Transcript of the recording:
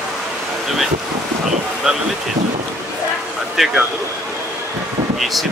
నిజమే, అలా ఉండాలని చేశాను. అంతేకాదు ఈ